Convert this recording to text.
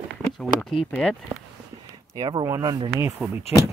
So we'll keep it. The other one underneath will be chipped.